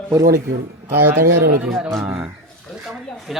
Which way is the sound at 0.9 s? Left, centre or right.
Right.